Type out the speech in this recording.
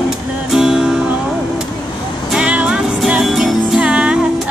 Now I'm stuck inside.